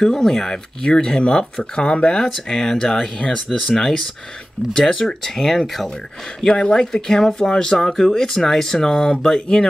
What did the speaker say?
Only I've geared him up for combat, and he has this nice desert tan color. You know, I like the camouflage Zaku. It's nice and all, but, you know,